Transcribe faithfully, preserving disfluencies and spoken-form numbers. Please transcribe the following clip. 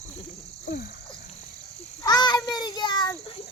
हाय मेरी जान.